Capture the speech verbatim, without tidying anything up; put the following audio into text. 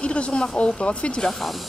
Iedere zondag open, wat vindt u daarvan?